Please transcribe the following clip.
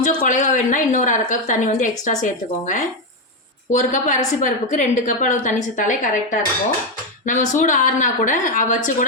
கொஞ்சம் குறைவா வேணும்னா இன்னொரு அரை கப் தண்ணி வந்து எக்ஸ்ட்ரா சேர்த்துக்கோங்க. 1 கப் அரிசி பருப்புக்கு 2 கப் அளவு தண்ணி சேர்த்தாலே கரெக்டாக இருக்கும். நம்ம சூடு ஆறுனா கூட வச்சு கூட.